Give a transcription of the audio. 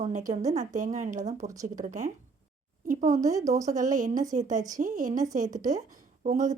இன்றைக்கி வந்து நான் தேங்காய் எண்ணெயில் தான் பொரிச்சிக்கிட்டு இருக்கேன். இப்போ வந்து தோசைக்கல்லில் எண்ணெய் சேர்த்தாச்சு. எண்ணெய் சேர்த்துட்டு உங்களுக்கு